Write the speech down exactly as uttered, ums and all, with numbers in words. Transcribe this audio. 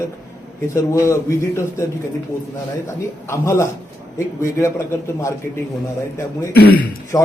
हे सर्व विजिटर्स त्या ठिकाणी पोहोचणार आहेत आणि आम्हाला एक वेगळ्या प्रकारचं मार्केटिंग होणार आहे. त्यामुळे शॉर्ट.